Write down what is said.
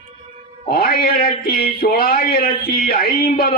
1950.